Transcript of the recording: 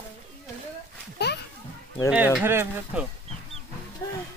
ধরে।